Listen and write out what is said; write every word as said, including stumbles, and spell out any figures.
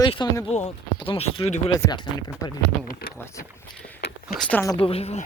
Їх там не було, тому що тут люди гуляють вряд ли, вони прям перед вікном будуть ховатися. Як странно би виглядало.